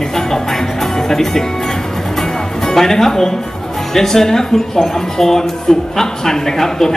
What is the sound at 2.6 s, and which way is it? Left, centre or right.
Speech, centre.